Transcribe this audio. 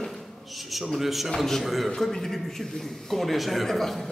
Summende Beheur. Kom je er nu Kom deze En wacht even.